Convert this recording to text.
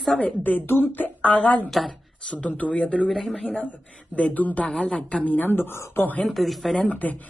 ¿Sabes? De Tunte a Gáldar. Eso tú en tu vida te lo hubieras imaginado. De Tunte a Gáldar, caminando con gente diferente.